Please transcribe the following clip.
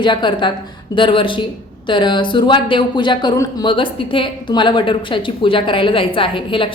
पूजा करतात दरवर्षी. तर सुरुवात देवपूजा करून मगच तिथे तुम्हाला वटवृक्षाची पूजा करायला जायचं आहे, हे लक्षात.